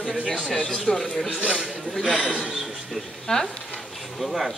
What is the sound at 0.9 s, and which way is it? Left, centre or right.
Speech, left.